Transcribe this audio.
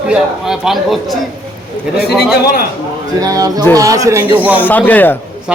পান করছি। এটাই কথা। সাতগাইয়া।